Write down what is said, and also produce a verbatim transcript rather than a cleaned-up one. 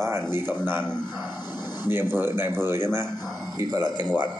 บ้านมีกำนัน มีอำเภอนายอำเภอใช่ไหมมีปลัดจังหวัด